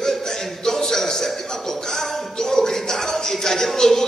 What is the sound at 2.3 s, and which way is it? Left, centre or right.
A man's voice, centre.